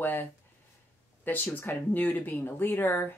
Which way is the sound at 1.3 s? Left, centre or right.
Left.